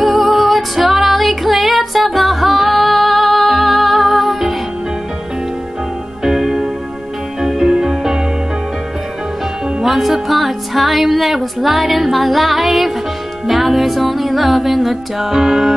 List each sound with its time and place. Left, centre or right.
0.0 s music: centre
6.2 s music: centre
9.8 s speech: centre
13.5 s music: centre